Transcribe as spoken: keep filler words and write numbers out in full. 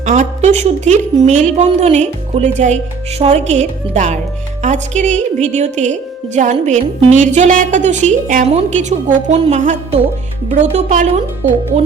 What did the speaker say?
আত্মশুদ্ধির মেলবন্ধনে খুলে যায় স্বর্গের দ্বার। আজকের এই ভিডিওতে জানবেন নির্জলা একাদশী এমন কিছু গোপন মাহাত্ম্য, ব্রত পালন ও।